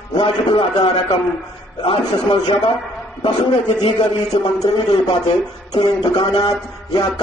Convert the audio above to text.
واجب الادا رقم آفسس منٛز جمع۔ بصورت دیگر یی تِمن 3 دۄہہِ پتہٕ تِہنٛدۍ دُکانات یا۔